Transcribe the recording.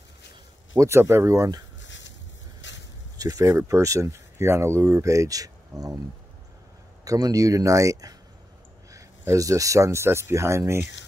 What's up, everyone? It's your favorite person here on the Lurupage. Coming to you tonight as the sun sets behind me.